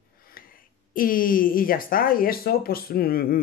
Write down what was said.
Y ya está, y eso, pues.